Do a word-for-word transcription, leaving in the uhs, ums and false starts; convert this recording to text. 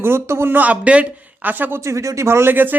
গুরুত্বপূর্ণ আপডেট। আশা করছি ভিডিওটি ভালো লেগেছে।